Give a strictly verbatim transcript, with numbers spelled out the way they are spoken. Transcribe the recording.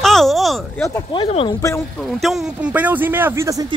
Ah, ô, e outra coisa, mano. Um, um, um, tem um, um pneuzinho meia vida, cento e